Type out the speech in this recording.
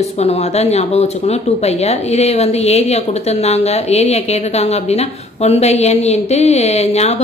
Use பண்ணுவோம். அதான் ஞாபகம் வச்சுக்கணும், 2 பை ஆர். இதே வந்து ஏரியா கொடுத்துருந்தாங்க, ஏரியா கேட்டிருக்காங்க அப்படின்னா 1 by N into ஞாபகம்.